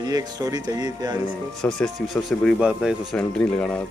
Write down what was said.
ये एक स्टोरी चाहिए थी यार इसको। सबसे अच्छी, सबसे बुरी बात है इसको सिलेंडर नहीं लगाना।